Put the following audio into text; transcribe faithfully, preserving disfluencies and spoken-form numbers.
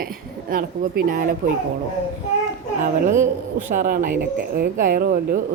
നടക്കുമ്പോൾ പിന്നാലെ പോയിക്കോളും. അവൾ ഉഷാറാണ് അതിനൊക്കെ. ഒരു കയറ് പോലും.